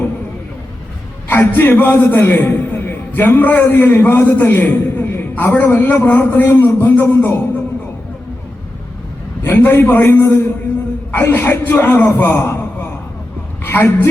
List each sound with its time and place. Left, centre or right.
1.3 s a man's voice: left
9.6 s a man's voice: left
13.7 s a man's voice: left